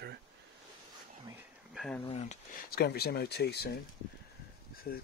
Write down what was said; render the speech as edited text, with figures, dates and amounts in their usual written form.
Let me pan round. It's going for its MOT soon. So there's